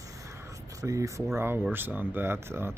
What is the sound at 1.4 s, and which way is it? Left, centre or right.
Speech, right.